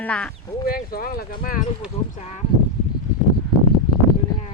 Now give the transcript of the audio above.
ละ หูแวงสองแล้วก็มาลูกผสมสาม